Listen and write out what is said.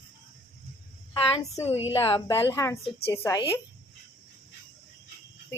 Hands ఇలా bell hands వచ్చేసాయి.